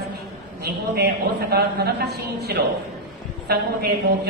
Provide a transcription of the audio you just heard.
2号艇大阪田中慎一郎、3号艇東京。